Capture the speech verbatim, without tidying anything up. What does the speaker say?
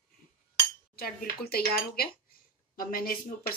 चाट बिल्कुल तैयार हो गया। अब मैंने इसमें ऊपर।